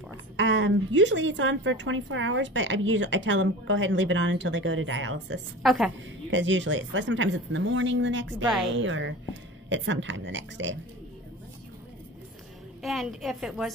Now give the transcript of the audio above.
Usually it's on for 24 hours, but I tell them go ahead and leave it on until they go to dialysis. Okay. Because usually it's like sometimes it's in the morning the next day, or it's sometime the next day. And if it was